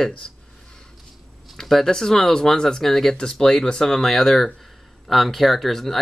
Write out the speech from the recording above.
But this is one of those ones that's going to get displayed with some of my other characters.